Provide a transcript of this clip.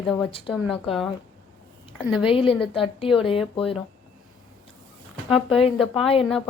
இதை வச்சிட்டோம்னாக்கா அந்த வெயில் இந்த தட்டியோடையே போயிடும். அப்போ இந்த பாய் என்ன